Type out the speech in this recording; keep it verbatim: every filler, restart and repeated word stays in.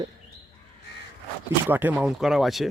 কিছু কাঠে মাউন্ট করাও আছে।